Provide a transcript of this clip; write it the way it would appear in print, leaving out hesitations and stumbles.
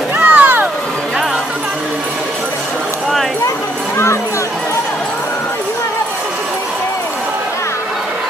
Yeah. Bye.